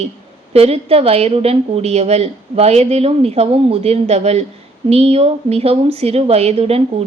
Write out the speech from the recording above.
பெருத்த வயருடன் கூடியவள், வயதிலும் மிகவும் முதிர்ந்தவள். நீயோ மிகவும் சிறு வயதுடன்.